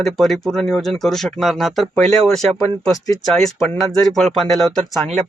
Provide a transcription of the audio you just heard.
परिपूर्ण नियोजन करू शकणार ना, तर पहिल्या वर्षी आपण 35, 40, 50 जरी फळफांद्या लावलं तर चांगल्या.